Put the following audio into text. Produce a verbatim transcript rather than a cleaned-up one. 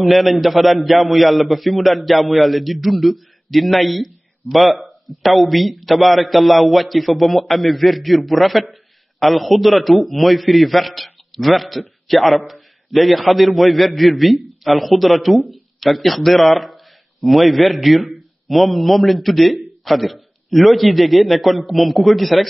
Nee nañ dafa daan jaamu yàlla ba fi mu daan jaamu yàlla di dund di nay ba taw bi tabaarakallahu wàcc fa ba mu amee verdure bu rafet. Alxudratu mooy firi verte, verte ci arab. Léegi xadir mooy verdure bi, alxudratu ak ixdiraar mooy verdure, moom moom lañ tuddee xadir. Loo ciy déggee ne kon moom ku ko gis rek.